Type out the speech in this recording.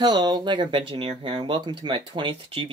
Hello, Lego Bengineer here, and welcome to my 20th GB